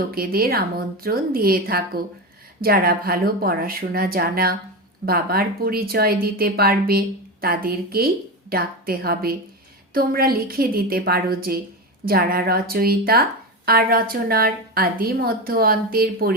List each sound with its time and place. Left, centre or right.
0.1 s a woman's voice: right